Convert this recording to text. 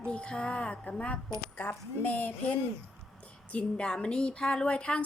ดีค่ะก็มาพบกับแม่เพ็ญ จินดามณีผ้ารวยทาง